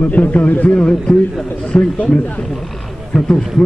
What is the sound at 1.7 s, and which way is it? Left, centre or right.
A man's voice, left.